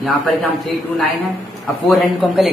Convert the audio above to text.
यहाँ पर हम 3 2 9 है। अब 400 को हम।